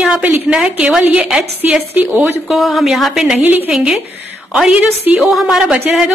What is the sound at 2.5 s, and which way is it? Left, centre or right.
Speech, centre.